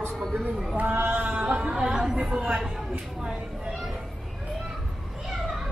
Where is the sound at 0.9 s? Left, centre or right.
Right.